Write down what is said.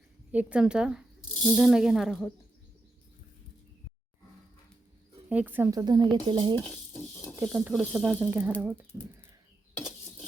1 चमचा धनं घेणार आहोत. 1 चमचा धनं घेतलेला आहे, ते पण थोडंसं भाजून घेणार आहोत.